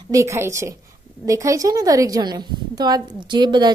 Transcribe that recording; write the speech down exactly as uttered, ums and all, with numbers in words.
દેખાય છે. દેખાય છે ને દરેક જણને? તો આ જે બધા.